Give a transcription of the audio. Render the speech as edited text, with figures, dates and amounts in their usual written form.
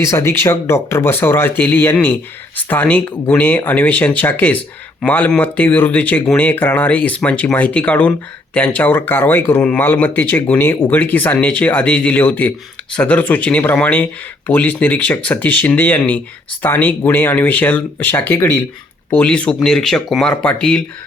Police अधीक्षक doctor Basavaraj तेली यांनी स्थानिक गुन्हे अन्वेषण शाखेस मालमत्तेविरुद्धचे गुन्हे करणारे इसमांची माहिती काढून त्यांच्यावर कारवाई करून मालमत्तेचे गुन्हे उघडकीस आणण्याचे आदेश दिले होते. सदर सूचनेप्रमाणे पोलीस निरीक्षक सतीश शिंदे यांनी स्थानिक गुन्हे अन्वेषण शाखेकडील पोलीस उपनिरीक्षक कुमार पाटील.